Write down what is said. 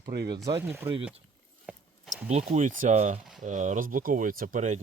Привід, задній привід. Блокується, розблоковується передній.